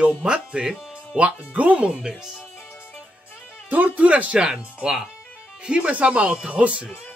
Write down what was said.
を待っては5問です。トルトゥラシャンは姫様を倒す。